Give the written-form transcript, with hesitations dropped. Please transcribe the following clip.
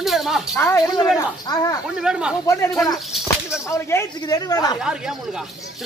பொண்ணு வேணுமா? பொண்ணு வேணுமா? பொண்ணு வேணுமா? பொண்ணு எனக்கு வேணாம். அவளுக்கு எய்ட்ஸ் இருக்குது, எனக்கு வேணாம். யாருக்கு? ஏன் பொண்ணுக்கா?